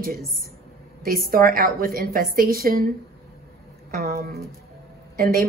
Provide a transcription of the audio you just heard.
They start out with infestation, and they